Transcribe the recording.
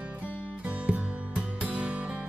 (no speech)